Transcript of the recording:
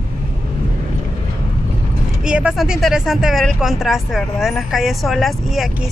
Y es bastante interesante ver el contraste, ¿verdad? En las calles solas y aquí